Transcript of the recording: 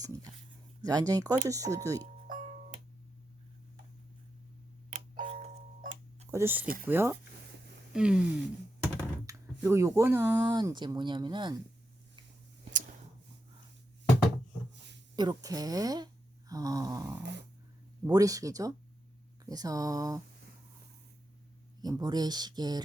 있습니다. 그래서 완전히 꺼줄 수도 있고요. 그리고 요거는 이제 뭐냐면은 이렇게 모래시계죠. 그래서 이게 모래시계를.